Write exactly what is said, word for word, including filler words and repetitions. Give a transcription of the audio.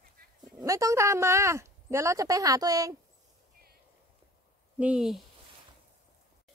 ไม่ต้องตามมา เดี๋ยวเราจะไปหาตัวเอง นี่